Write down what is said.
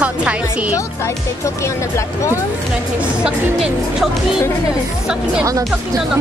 Called Thai tea. I say choking on the black ball. And I say sucking and choking, sucking and choking on the.